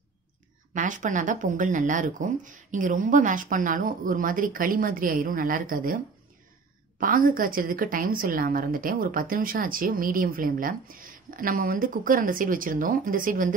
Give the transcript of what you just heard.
Mash பண்ணாதான் பொங்கல் நல்லாயிருக்கும். நீங்கள் ரொம்ப மேஷ் பண்ணாலும் ஒரு மாதிரி களி மாதிரி ஆயிரும், நல்லா இருக்காது. பாகு காய்ச்சறதுக்கு டைம் சொல்ல மறந்துட்டேன். ஒரு 10 நிமிஷம் ஆச்சு மீடியம் ஃப்ளேமில். நம்ம வந்து குக்கர் அந்த சைடு வச்சுருந்தோம், இந்த சைடு வந்து.